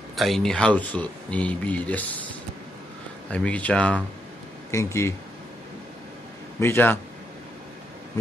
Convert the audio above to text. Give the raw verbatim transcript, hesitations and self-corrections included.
だいにハウスにビーです。はい、みきちゃん、元気？みきちゃん。